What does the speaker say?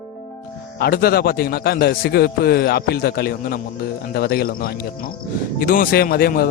அடுத்ததாக பார்த்தீங்கன்னாக்கா இந்த சிகப்பு ஆப்பிள் தக்காளி வந்து நம்ம வந்து அந்த விதைகள் வந்து வாங்கியிருந்தோம். இதுவும் சேம் அதே மாதிரி.